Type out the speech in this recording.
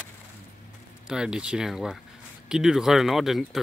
တၢ်ဒ်ဆံန့ၣ်ကွၢ်, ကံဒုၣ်တခီန့ၣ် နအီၣ်တ